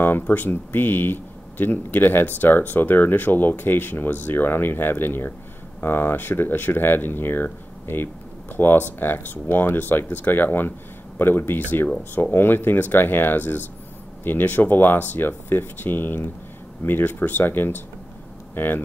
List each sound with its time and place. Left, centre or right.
0.0 s speech: left